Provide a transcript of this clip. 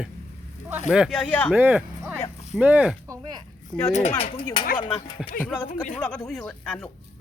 แม่ เฮียเฮีย แม่ แม่ ของแม่ เฮียถุงมันถุงหิ้วถุงหล่อนมาถุงหล่อนก็ถุงหล่อนก็ถุงหิ้วอ่านลูก